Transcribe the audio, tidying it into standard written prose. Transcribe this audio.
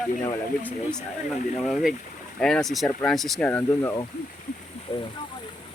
Hindi na malamig sa labas. Ayan, hindi na malamig. Ayan na si Sir Francis nga, nandun na oh. Ayun.